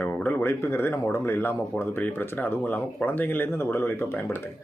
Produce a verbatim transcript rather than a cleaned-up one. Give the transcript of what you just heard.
உடல் உழைப்புங்கிறதே நம்ம உடம்புல இல்லாமல் போனது பெரிய பிரச்சனை. அதுவும் இல்லாமல் குழந்தைங்கள்லேருந்து அந்த உடல் உழைப்பை பயன்படுத்துங்க.